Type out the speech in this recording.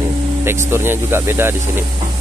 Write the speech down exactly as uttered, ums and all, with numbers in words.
Teksturnya juga beda di sini.